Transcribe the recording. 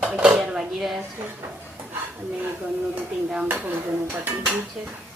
11 વાગી રહ્યા છે અને ઘરનું રૂટીન કામ થોડું ઘણું પતી ગયું છે.